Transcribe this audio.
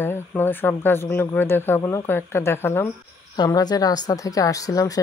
আপনাদের সব গাছগুলো ঘুরে দেখাবো না, কয়েকটা দেখালাম। আমরা যে রাস্তা থেকে আসছিলাম।